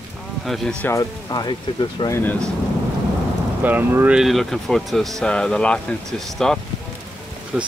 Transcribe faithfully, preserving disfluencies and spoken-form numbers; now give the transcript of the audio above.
I don't know if you can see how, how hectic this rain is, but I'm really looking forward to this, uh, the lightning to stop. This